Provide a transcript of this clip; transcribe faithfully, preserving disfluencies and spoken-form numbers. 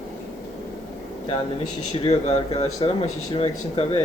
Kendini şişiriyordu arkadaşlar ama şişirmek için tabii.